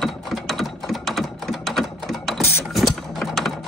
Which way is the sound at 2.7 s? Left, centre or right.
Centre.